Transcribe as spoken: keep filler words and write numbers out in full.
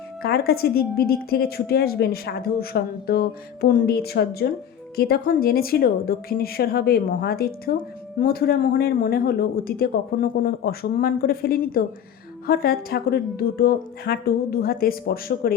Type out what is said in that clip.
কার কাছে দিক বিদিক থেকে ছুটে আসবেন সাধু সন্ত পণ্ডিত সজ্জন? কে তখন জেনেছিল দক্ষিণেশ্বর হবে মহাতীর্থ? মথুরা মোহনের মনে হলো অতীতে কখনো কোনো অসম্মান করে ফেলিনি তো? হঠাৎ ঠাকুরের দুটো হাঁটু দুহাতে স্পর্শ করে।